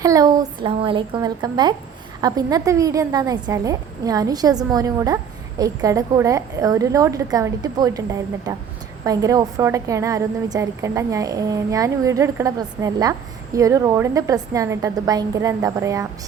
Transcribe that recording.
Hello, അസ്സലാമു അലൈക്കും, welcome back. അപ്പോൾ ഇന്നത്തെ വീഡിയോ എന്താണെന്ന് വെച്ചാൽ ഞാനും ഷെസുമോനും കൂടെ ഇക്കയുടെ കൂടെ ഒരു ലോഡ് എടുക്കാൻ വേണ്ടിയിട്ട് പോയിട്ടുണ്ടായിരുന്നു കേട്ടോ. ഭയങ്കര ഓഫ് റോഡൊക്കെയാണ്, ആരൊന്നും വിചാരിക്കേണ്ട. ഞാൻ വീഡിയോ എടുക്കണ പ്രശ്നമല്ല, ഈ ഒരു റോഡിന്റെ പ്രശ്നമാണ് കേട്ടോ. അത് ഭയങ്കര എന്താ പറയുക,